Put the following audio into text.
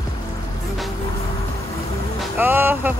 Oh.